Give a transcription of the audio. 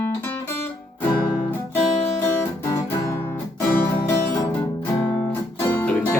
ตื่น